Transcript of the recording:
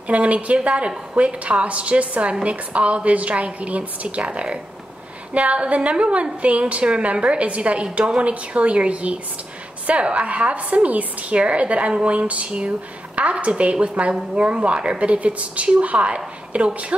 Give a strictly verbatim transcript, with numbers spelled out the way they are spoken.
And I'm gonna give that a quick toss just so I mix all those dry ingredients together. Now, the number one thing to remember is that you don't wanna kill your yeast. So I have some yeast here that I'm going to activate with my warm water, but if it's too hot, it'll kill